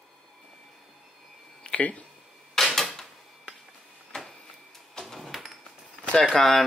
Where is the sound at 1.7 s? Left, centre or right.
Left.